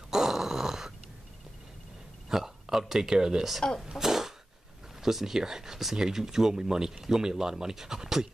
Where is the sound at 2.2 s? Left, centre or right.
Centre.